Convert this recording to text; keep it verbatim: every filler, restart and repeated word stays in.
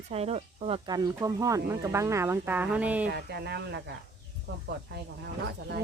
ใช่รถเพราะว่ากันความร้อนมันก็บังหน้าบังตาเฮาแน่ ตาจะนำแล้วก็ความปลอดภัยของเฮาเนาะสไล